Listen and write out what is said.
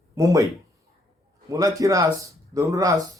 मुंबई. मुलाची रास धनुरास.